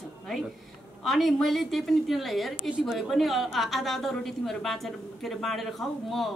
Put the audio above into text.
है। अनि मैले त्यही पनि तिनीहरूलाई हेर यति भए पनि आधा आधा रोटी तिमीहरू बाँचेर के अरे बाँडेर खाऊ, म।